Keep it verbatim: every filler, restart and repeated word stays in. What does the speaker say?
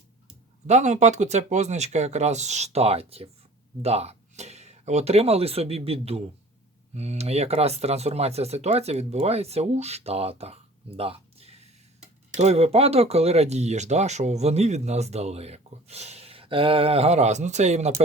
В даному випадку це позначка якраз Штатів. Да. Отримали собі біду. М, Якраз трансформація ситуації відбувається у Штатах. Да. Той випадок, коли радієш, да, що вони від нас далеко. Е, гаразд, ну це їм, напевно.